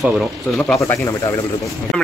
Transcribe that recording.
வரும். ஸோ இந்த மாதிரி ப்ராப்பர் பேக்கிங் நம்மகிட்ட அவைலபிள் இருக்கும்.